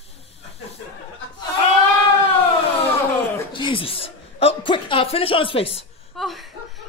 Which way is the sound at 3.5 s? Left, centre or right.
Centre.